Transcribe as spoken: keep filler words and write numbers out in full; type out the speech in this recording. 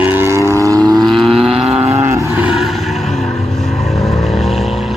(no speech)